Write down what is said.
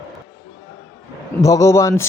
ভগবান।